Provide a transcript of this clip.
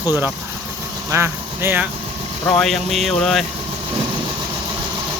ฝืดหรอก นะนี่ฮะ รอยยังมีอยู่เลย